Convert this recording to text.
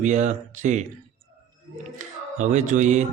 છે. હવે જોઈએ.